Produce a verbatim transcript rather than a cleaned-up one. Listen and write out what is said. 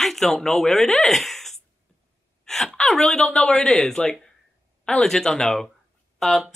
I don't know where it is. I really don't know where it is. Like, I legit don't know. Um,